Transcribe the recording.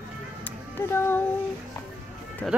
Ta-da!